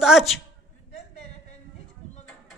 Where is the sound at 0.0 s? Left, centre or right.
Centre.